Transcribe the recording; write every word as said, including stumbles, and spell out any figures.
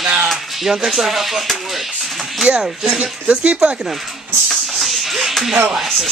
Nah. You don't think so? That's not how fucking works. Yeah, just keep, just keep fucking him. No, asses.